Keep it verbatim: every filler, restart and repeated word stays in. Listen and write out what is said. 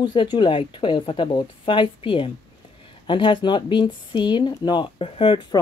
Tuesday, July twelfth at about five p m and has not been seen nor heard from.